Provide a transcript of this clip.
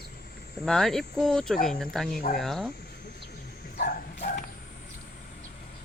마을 입구 쪽에 있는 땅이고요.